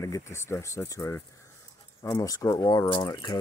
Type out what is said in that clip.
To get this stuff situated. I'm gonna squirt water on it because